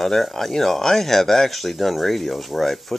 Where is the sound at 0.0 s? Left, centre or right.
Centre.